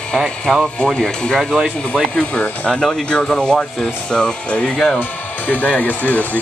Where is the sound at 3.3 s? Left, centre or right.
Centre.